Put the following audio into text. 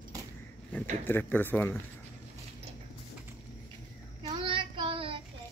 Entre tres personas.